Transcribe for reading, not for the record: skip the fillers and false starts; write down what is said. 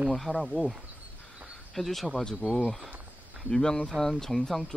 하라고 해주셔가지고 유명산 정상.